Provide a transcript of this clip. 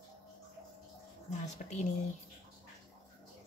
Nah, seperti ini.